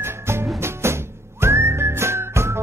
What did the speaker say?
(no speech)